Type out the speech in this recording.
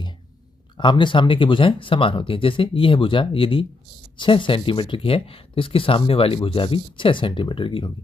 आमने सामने की भुजाएं समान होती हैं। जैसे यह भुजा यदि 6 सेंटीमीटर की है तो इसके सामने वाली भुजा भी 6 सेंटीमीटर की होगी।